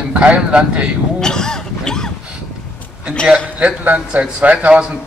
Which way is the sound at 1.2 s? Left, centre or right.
Centre.